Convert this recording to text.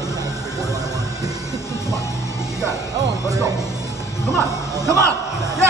Come on. You got it. Let's go. Come on. Come on.